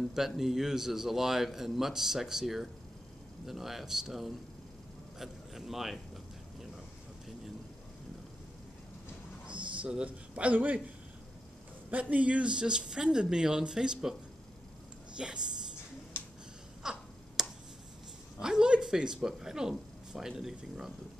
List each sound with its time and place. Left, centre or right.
0.1 s a man's voice: centre
9.8 s a man's voice: centre
11.9 s speech: centre
15.1 s speech: centre
16.1 s finger snapping: left
16.8 s finger snapping: centre
18.4 s a man's voice: centre